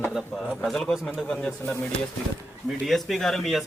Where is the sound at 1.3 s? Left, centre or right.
Centre.